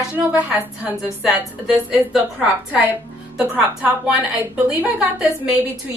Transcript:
Fashionova has tons of sets. This is the crop type, the crop top one. I believe I got this maybe 2